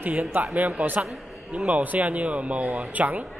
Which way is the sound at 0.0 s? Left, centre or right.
Right.